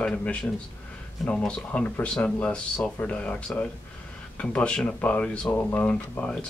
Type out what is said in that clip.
Emissions and almost 100% less sulfur dioxide. Combustion of biodiesel alone provides